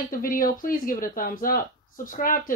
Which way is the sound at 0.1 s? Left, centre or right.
Left.